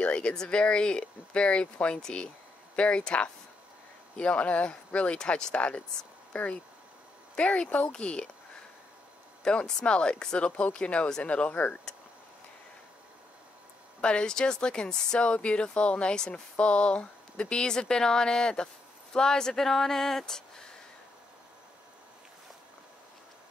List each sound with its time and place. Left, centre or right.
0.0 s speech: left
9.4 s speech: centre
14.0 s speech: centre